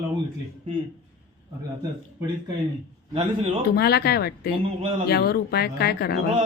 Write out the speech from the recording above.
लावून घेतले. अरे आता पडीत काही नाही. झाली सगळी रोग? तुम्हाला काय वाटते? मग मोकळा झाला. यावर उपाय काय करावा? मोकळा.